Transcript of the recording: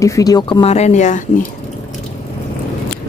Di video kemarin ya nih.